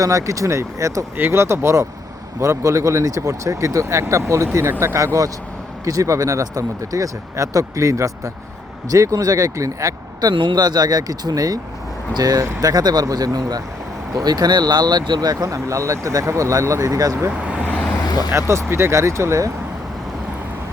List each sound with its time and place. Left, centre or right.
0.0 s speech: right
1.1 s speech: right
15.4 s speech: right
17.3 s speech: centre
17.7 s vehicle: centre
18.0 s vehicle: left
18.3 s speech: right